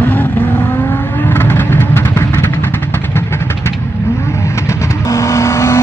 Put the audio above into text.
(no speech)